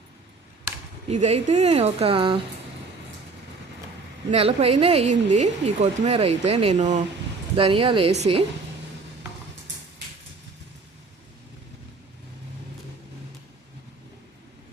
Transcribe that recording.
ఇదైతే ఒక నెల పైనే అయ్యింది ఈ కొత్తిమీర అయితే నేను ధనియాలు వేసి.